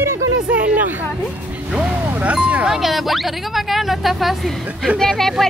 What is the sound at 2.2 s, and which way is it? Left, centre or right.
Speech, centre.